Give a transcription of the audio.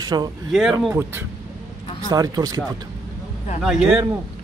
Jermu. Put. Stari turski put. Na jermu.